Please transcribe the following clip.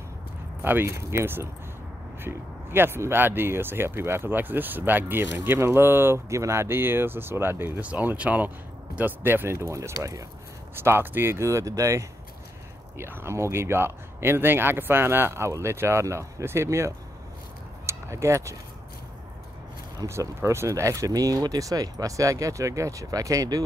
I'll be giving some, if you got some ideas to help people out, because like this is about giving love, giving ideas. This is what I do. This is the only channel that's definitely doing this right here. Stocks did good today. Yeah, I'm gonna give y'all anything I can find out. I will let y'all know. Just hit me up. I got you. I'm some person that actually mean what they say. If I say I got you, I got you. If I can't do